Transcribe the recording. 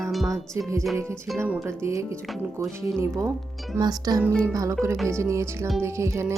মাছ যে ভেজে রেখেছিলাম ওটা দিয়ে কিছুক্ষণ কষিয়ে নিব। মাছটা আমি ভালো করে ভেজে নিয়েছিলাম দেখে এখানে।